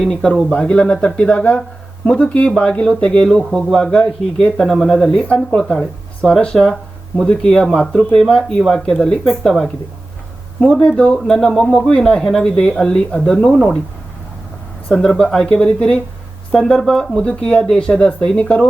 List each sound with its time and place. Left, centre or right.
0.0 s speech: centre
14.8 s speech: centre